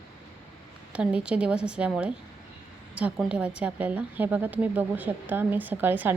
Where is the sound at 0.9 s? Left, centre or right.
Centre.